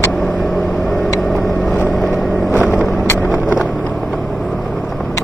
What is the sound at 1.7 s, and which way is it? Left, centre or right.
Vehicle, centre.